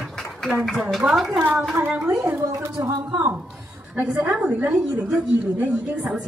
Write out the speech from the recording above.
London. Welcome, hi Emily, and welcome to Hong Kong. 嗱，其實 Emily 咧喺2012年咧已經首次。